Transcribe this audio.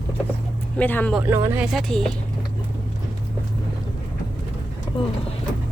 ไม่ทำเบาะนอนให้สักที โอ้